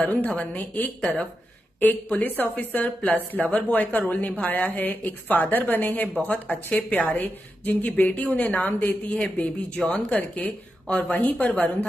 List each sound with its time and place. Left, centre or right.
0.0 s speech: left